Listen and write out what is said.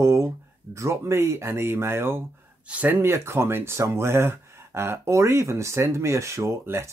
Drop me an email, send me a comment somewhere, or even send me a short letter.